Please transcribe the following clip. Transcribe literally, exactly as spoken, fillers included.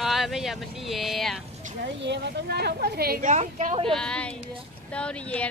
Rồi bây giờ mình đi về. Giờ đi về mà tôi nói không có tiền đâu. Rồi, tôi đi về.